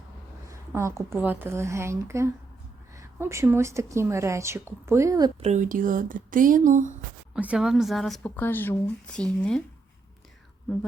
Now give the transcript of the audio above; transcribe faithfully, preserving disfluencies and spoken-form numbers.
А, купувати легеньке. В общем, ось такі ми речі купили, приоділа дитину. Ось я вам зараз покажу ціни.